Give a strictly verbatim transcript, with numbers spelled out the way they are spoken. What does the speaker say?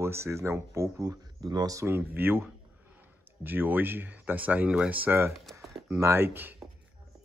Vocês, né, um pouco do nosso envio de hoje. Tá saindo essa Nike.